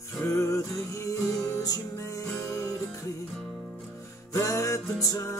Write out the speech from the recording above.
Through the years you made it clear that the time.